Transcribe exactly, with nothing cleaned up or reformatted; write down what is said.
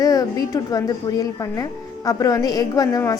Beetroot வந்து பொரியல் பண்ணேன். அப்புறம் வந்து எக் வந்து.